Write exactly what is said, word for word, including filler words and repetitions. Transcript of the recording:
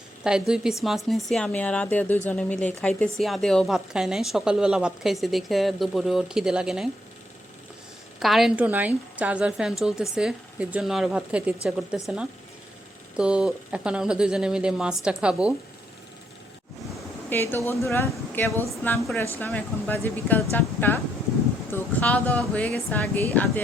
তাই দুই পিস মাছ নিছি, আমি আর আদেয়া দুইজনে মিলে খাইতেছি। আদেয়াও ভাত খায় নাই, সকালবেলা ভাত খাইছে দেখে দুপুরে ওর খিদে লাগে নাই। কারেন্টও নাই, চার্জার ফ্যান চলতেছে, এর জন্য আর ভাত খাইতে ইচ্ছা করতেছে না। তো এখন আমরা দুজনে মিলে মাছটা খাবো। এই তো বন্ধুরা, কেবল স্নান করে আসলাম, এখন বাজে বিকাল চারটা। তো খাওয়া দাওয়া হয়ে গেছে আগেই। আদে।